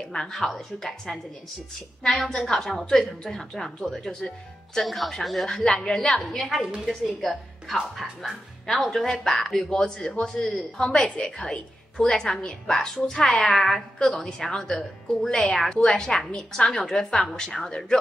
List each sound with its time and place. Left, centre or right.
0.0 s a woman's voice: centre
2.1 s a woman's voice: centre
5.6 s a woman's voice: centre